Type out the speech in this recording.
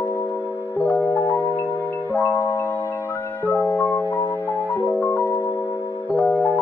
(no speech)